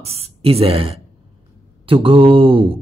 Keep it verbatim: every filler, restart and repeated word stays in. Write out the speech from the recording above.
إذا، to go.